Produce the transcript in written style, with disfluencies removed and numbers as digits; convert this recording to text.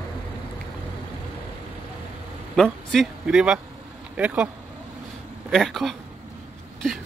No, si, greva. Eko. Eko.